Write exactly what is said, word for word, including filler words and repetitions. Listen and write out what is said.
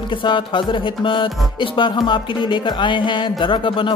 के साथ हाजिर खिदमत। इस बार हम आपके लिए लेकर आए हैं दर्रा का बना।